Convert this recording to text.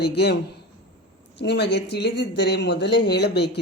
ನಿಮಗೆ ತಿಳಿದಿದ್ದರೆ ಮೊದಲೇ ಹೇಳಬೇಕಿತ್ತು.